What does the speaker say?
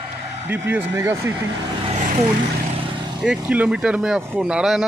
DPS mega city school, 1 kilometre में आपको नारायणा।